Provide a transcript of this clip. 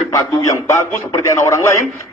Sepatu yang bagus seperti anak orang lain.